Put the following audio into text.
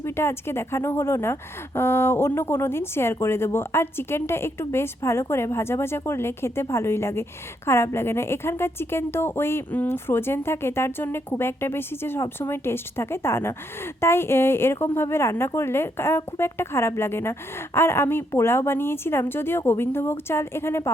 রেসিপিটা আজকে দেখানো হলো না, অন্য কোনো দিন শেয়ার করে দেবো। আর চিকেনটা একটু বেশ ভালো করে ভাজা ভাজা করলে খেতে ভালোই লাগে, খারাপ লাগে না। এখানকার চিকেন তো ওই ফ্রোজেন থাকে, তার জন্যে খুব একটা বেশি যে সবসময় টেস্ট থাকে তা না। তাই এরকমভাবে রান্না করলে খুব একটা খারাপ লাগে না। আর আমি পোলাও বানিয়েছিলাম, যদিও গোবিন্দভোগ চাল এখানে।